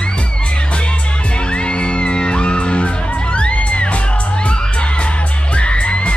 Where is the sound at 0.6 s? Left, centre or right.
Left.